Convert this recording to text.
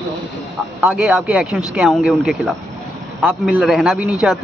आगे आपके एक्शंस क्या होंगे उनके खिलाफ? आप मिल रहना भी नहीं चाहते।